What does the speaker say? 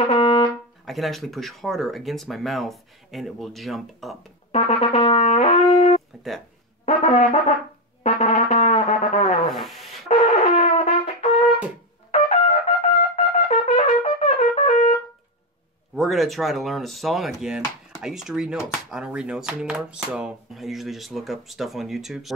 I can actually push harder against my mouth and it will jump up. Like that. We're gonna try to learn a song again. I used to read notes. I don't read notes anymore, so I usually just look up stuff on YouTube.